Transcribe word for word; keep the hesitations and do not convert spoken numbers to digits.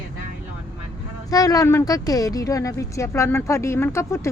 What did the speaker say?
สียดายลอนมันถ้าเรา ใช่ลอนมันก็เก๋ดีด้วยนะพี่เจี๊ยบลอนมันพอดีมันก็พูดถึง